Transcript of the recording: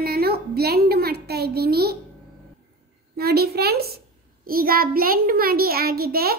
ನಾನು ಬ್ಲೆಂಡ್ ಮಾಡ್ತಾ ಇದ್ದೀನಿ. ನೋಡಿ ಫ್ರೆಂಡ್ಸ್, ಈಗ ಬ್ಲೆಂಡ್ ಮಾಡಿ ಆಗಿದೆ.